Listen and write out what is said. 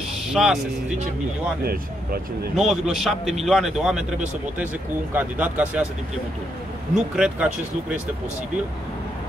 6, să zicem, milioane, 9,7 milioane de oameni trebuie să voteze cu un candidat ca să iasă din primul tur. Nu cred că acest lucru este posibil.